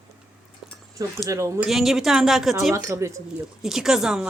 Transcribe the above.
Çok güzel olmuş. Yenge, bir tane daha katayım. Allah kabul etsin. Yok. İki kazan var.